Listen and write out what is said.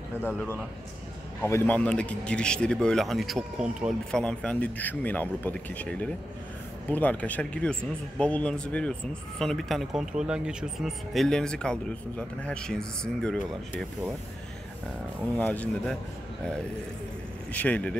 Ne derler ona? Havalimanlarındaki girişleri böyle hani çok kontrollü falan filan diye düşünmeyin Avrupa'daki şeyleri. Burada arkadaşlar giriyorsunuz, bavullarınızı veriyorsunuz. Sonra bir tane kontrolden geçiyorsunuz. Ellerinizi kaldırıyorsunuz. Zaten her şeyinizi sizin görüyorlar, şey yapıyorlar. Onun haricinde de şeyleri.